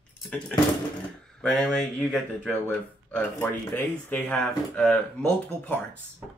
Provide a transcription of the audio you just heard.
But anyway, you get the drill with 40 Days. They have multiple parts.